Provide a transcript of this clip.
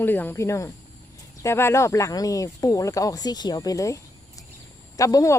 เหลืองพี่น้อง แต่ว่ารอบหลังนี่ปลูกแล้วก็ออกสีเขียวไปเลย ก็บ่ฮู้ว่า